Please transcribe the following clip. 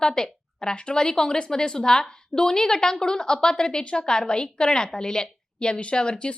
आहे. राष्ट्रवादी काँग्रेसमध्ये सुद्धा दोन्ही गटांकडून अपात्रतेच्या कारवाई करण्यात आलेल्या आहेत. या विषयावरची.